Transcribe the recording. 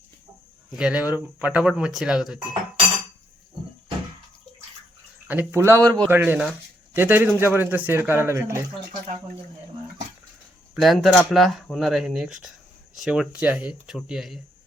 गेल्यावर पटापट मच्छी लागत होती आणि पुलावर पकडले ना, ते तरी तुमच्यापर्यंत शेअर करायला भेटले. टाकून दे बाहेर मला. प्लॅन तर आपला होणार आहे नेक्स्ट. शेवटची आहे, छोटी आहे.